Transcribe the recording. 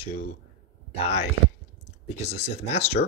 To die. Because the Sith Master.